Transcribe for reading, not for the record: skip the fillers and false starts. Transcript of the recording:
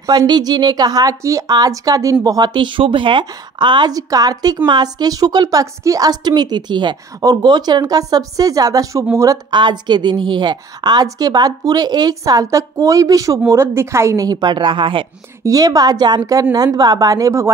पंडित जी ने कहा कि आज का दिन बहुत ही शुभ है। आज कार्तिक मास के शुक्ल पक्ष की अष्टमी तिथि है और गोचरण का सबसे ज्यादा शुभ मुहूर्त आज के दिन ही है। आज के बाद पूरे एक साल तक कोई भी शुभ मुहूर्त दिखाई नहीं पड़ रहा है। ये बात जानकर नंद बाबा ने भगवान